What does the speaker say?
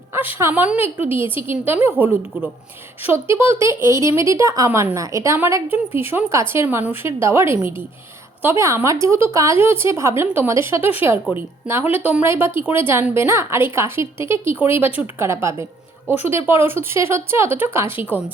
আর সামান্য একটু দিয়েছি কিন্তু আমি হলুদ গুঁড়ো। সত্যি বলতে এই রেমেডিটা আমার না, এটা আমার একজন ভীষণ কাছের মানুষের দেওয়া রেমেডি। তবে আমার যেহেতু কাজ হয়েছে ভাবলাম তোমাদের সাথেও শেয়ার করি, না হলে তোমরাই বা কী করে জানবে না আর এই কাশির থেকে কী করেই বা ছুটকারা পাবে। ওষুধের পর ওষুধ শেষ হচ্ছে অথচ কাশি কমছে।